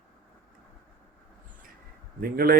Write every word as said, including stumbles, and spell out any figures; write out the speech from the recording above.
നിങ്ങളെ.